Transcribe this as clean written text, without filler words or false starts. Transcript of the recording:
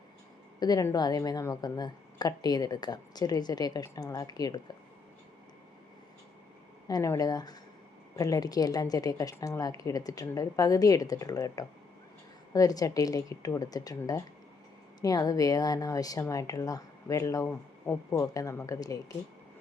ഇത് രണ്ടും ആദ്യമേ നമുക്കൊന്ന് കട്ട് ചെയ്തെടുക്കാം, ചെറിയ ചെറിയ കഷ്ണങ്ങളാക്കി എടുക്കാം. ഞാനിവിടെ വെള്ളരിക്കയെല്ലാം ചെറിയ കഷ്ണങ്ങളാക്കി എടുത്തിട്ടുണ്ട്. ഒരു പകുതി എടുത്തിട്ടുള്ളൂ കേട്ടോ. അതൊരു ചട്ടിയിലേക്ക് ഇട്ട് കൊടുത്തിട്ടുണ്ട്. ഇനി അത് വേകാൻ ആവശ്യമായിട്ടുള്ള വെള്ളവും ഉപ്പും ഒക്കെ നമുക്കതിലേക്ക്.